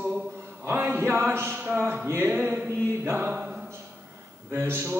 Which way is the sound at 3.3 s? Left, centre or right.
Centre.